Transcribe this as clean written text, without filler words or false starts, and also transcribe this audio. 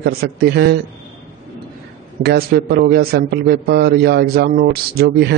कर सकते हैं। गैस पेपर हो गया, सैम्पल पेपर या एग्ज़ाम नोट्स जो भी हैं।